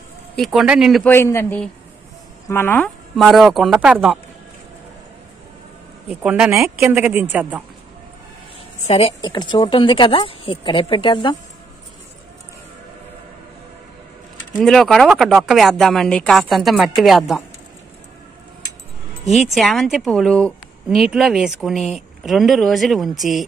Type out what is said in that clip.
ఈ కుండ నిండిపోయిందండి. మనం మరో కుండ పెడదాం. ఈ కుండనే కిందకి దించేద్దాం. సరే, ఇక్కడ చోటు ఉంది కదా, ఇక్కడే పెట్టేద్దాం. ఇందులో కూడా ఒక డొక్క వేద్దామండి, కాస్తంత మట్టి వేద్దాం. ఈ చామంతి పువ్వులు నీటిలో వేసుకుని 2 రోజులు ఉంచి.